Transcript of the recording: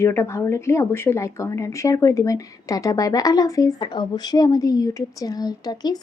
ভিডিওটা ভালো লাগলে অবশ্যই like, comment and share করে দিবেন। Tata, bye bye, আল্লাহ হাফিজ। আর অবশ্যই আমাদের ইউটিউব চ্যানেলটাকে।